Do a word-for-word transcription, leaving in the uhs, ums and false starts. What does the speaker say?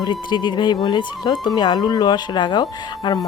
ধরিত্রী দিদিভাই বলেছিল তুমি আলুর রস লাগাও আর।